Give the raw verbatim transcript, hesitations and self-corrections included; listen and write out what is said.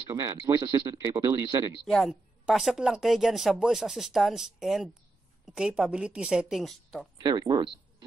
Commands. Voice assistant capability settings. Yan. Pasok lang kayo dyan sa voice assistance and capability settings. Ito. Carrick words.